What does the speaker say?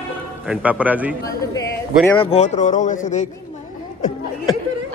And paparazzi. Guniya मैं बहुत रो रहा हूँ वैसे देख।